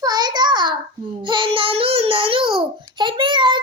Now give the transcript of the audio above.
Fayda. He nanu nanu. He.